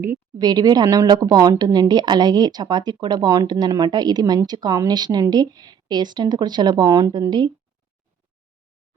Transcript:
వేడివేడి అన్నంలోకి బాగుంటుందండి. అలాగే చపాతీకి కూడా బాగుంటుంది అనమాట. ఇది మంచి కాంబినేషన్ అండి. టేస్ట్ అంతా కూడా చాలా బాగుంటుంది.